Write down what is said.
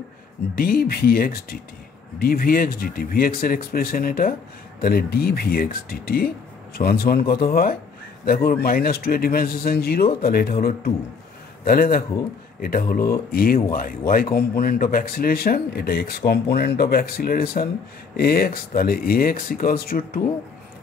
dvx dt, dvx dt, ভিএক্সের expression এটা। তাহলে ডিভিএক্স DT সমান সমান কত হয়? দেখো, মাইনাস টু এর ডিফারেন্সিয়েশন জিরো, তাহলে এটা হলো টু। তাহলে দেখো, এটা হলো a y, y component of acceleration, এটা x component of acceleration x। তাহলে a x equals to two।